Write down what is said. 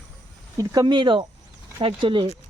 ಇದು ಕಮ್ಮಿ ಇದು ಆ್ಯಕ್ಚುಲಿ.